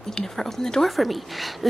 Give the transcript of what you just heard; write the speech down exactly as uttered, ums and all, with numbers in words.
You never open the door for me.